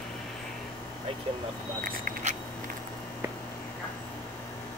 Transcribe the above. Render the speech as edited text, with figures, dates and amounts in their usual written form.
I care enough about it.